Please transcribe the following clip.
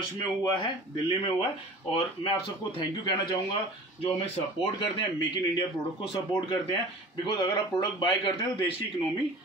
में हुआ है, दिल्ली में हुआ है। और मैं आप सबको thank you कहना चाहूँगा जो हमें सपोर्ट करते हैं, make in India product को सपोर्ट करते हैं, because अगर आप प्रोडक्ट बाय करते हैं तो देश की इकोनॉमी।